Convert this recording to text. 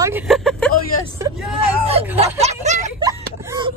Oh yes. Yes.